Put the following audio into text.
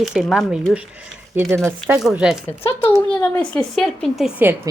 Dzisiaj mamy już 11 września. Co to u mnie na myśli? Sierpień to sierpień.